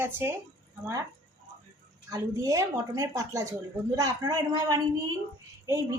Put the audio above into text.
আছে আমার আলু দিয়ে মটনের পাতলা ঝোল। বন্ধুরা, আপনারা এরময় বানিয়ে নিন। এই।